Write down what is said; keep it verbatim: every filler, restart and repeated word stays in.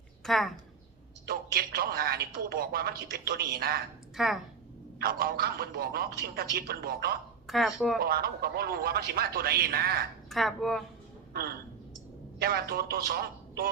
ค่ะ ตัวเก็ดสองห้านี่ปู่บอกว่ามันสิเป็นตัวนี้นะ ค่ะ เขาก็เอาคำเพิ่นบอกเนาะสิ่งศักดิ์สิทธิ์เพิ่นบอกเนาะ ค่ะปู เพราะว่าเขาก็บ่รู้ว่ามันสิมาตัวใดนะ ค่ะปู อืมแต่ว่าตัวตัวสองตัว